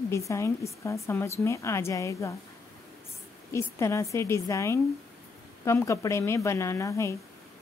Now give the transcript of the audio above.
Design इसका समझ में आ जाएगा। इस तरह से डिज़ाइन कम कपड़े में बनाना है।